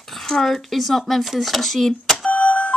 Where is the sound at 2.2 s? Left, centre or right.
Left.